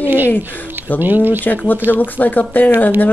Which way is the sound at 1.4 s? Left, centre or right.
Left.